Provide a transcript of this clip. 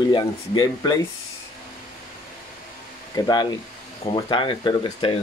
Williams Gameplays. ¿Qué tal? ¿Cómo están? Espero que estén.